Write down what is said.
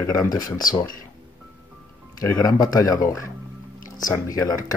El gran defensor, el gran batallador, San Miguel Arcángel.